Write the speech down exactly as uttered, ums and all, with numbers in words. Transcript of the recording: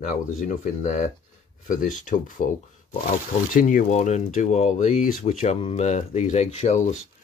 Now there's enough in there for this tub full, but I'll continue on and do all these, which I'm uh, these eggshells.